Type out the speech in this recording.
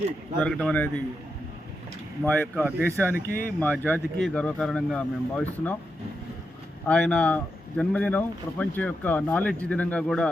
జరగటం అనేది మా యొక్క దేశానికి, మా జాతికి గర్వకారణంగా మేము భావిస్తున్నాం. ఆయన జన్మదినం ప్రపంచం యొక్క నాలెడ్జ్ దినంగా కూడా.